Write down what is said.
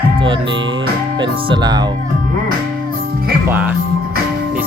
ตัวนี้เป็น surround ขวา มี